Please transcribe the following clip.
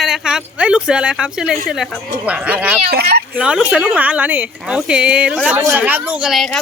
อะไรครับเอ้ยลูกเสืออะไรครับ ชื่อเล่นชื่ออะไรครับ ลูกหมาครับ เหรอลูกเสือลูกหมาเหรอนี่โอเค ลูกเสือ แล้ว ลูกหมา คุณล่ะครับลูกอะไรครับ